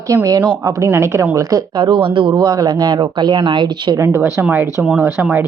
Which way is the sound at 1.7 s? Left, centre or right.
Right.